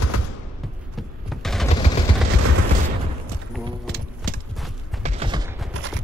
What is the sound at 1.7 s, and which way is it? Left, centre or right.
Vehicle, left.